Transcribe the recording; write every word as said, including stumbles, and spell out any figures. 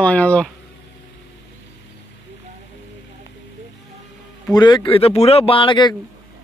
यहाँ तो पूरे ये तो पूरे बाढ़ के।